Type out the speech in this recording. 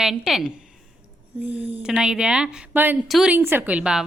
10. ಚೆನ್ನಾಗಿದೆಯಾ? ಬಾ, ಚೂರು ಹಿಂಗೆ ಸರ್ಕೊ ಇಲ್ಲಿ ಬಾ.